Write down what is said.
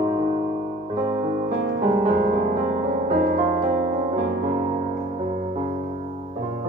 (no speech)